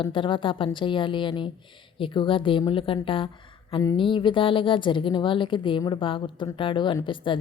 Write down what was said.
తర్వాత ఆ పని చేయాలి అని. ఎక్కువగా దేవుళ్ళ కంట అన్ని విధాలుగా జరిగిన వాళ్ళకి దేవుడు బాగా గుర్తుంటాడు అనిపిస్తుంది.